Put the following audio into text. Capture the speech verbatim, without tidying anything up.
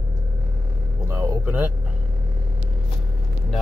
We'll now open it.